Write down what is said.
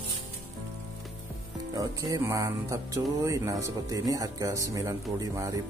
Oke, mantap cuy. Nah, seperti ini harga 95.000.